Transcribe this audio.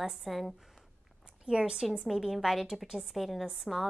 Lesson. Your students may be invited to participate in a small